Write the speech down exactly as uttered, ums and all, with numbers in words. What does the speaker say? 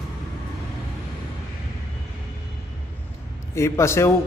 এই পাশেও।